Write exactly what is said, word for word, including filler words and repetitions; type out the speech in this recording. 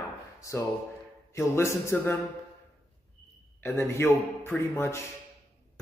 So he'll listen to them, and then he'll pretty much